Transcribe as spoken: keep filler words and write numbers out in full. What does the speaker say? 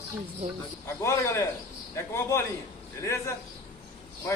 Agora, galera, é com a bolinha, beleza?